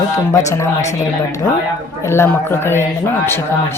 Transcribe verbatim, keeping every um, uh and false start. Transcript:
ತುಂಬ ಚೆನ್ನಾಗಿ ಮಾಡಿಸಿದ್ರು ಭಟ್ರು. ಎಲ್ಲ ಮಕ್ಕಳ ಕೈಯಿಂದನೂ ಅಭಿಷೇಕ ಮಾಡಿಸಿದ್ರು.